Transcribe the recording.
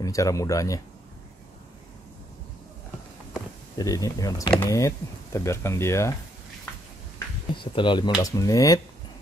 Ini cara mudahnya. Jadi ini 15 menit, kita biarkan dia. Setelah 15 menit,